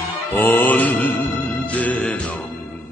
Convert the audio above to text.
언제나.